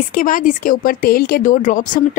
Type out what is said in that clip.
इसके बाद इसके ऊपर तेल के 2 ड्रॉप्स हम